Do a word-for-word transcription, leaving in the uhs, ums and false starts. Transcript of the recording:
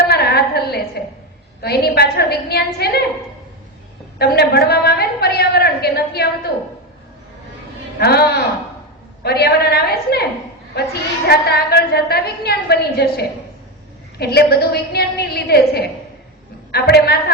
તમારા હાથ હલ્લે છે, તો એની પાછળ વિજ્ઞાન છે ને. તમને ભણવામાં આવે ને પર્યાવરણ કે નથી આવતું? હા, પર્યાવરણ આવે છે ને. પછી ઈ જાતા આગળ જતા વિજ્ઞાન બની જશે. એટલે બધું વિજ્ઞાનની લીધે છે. આપણે માથા.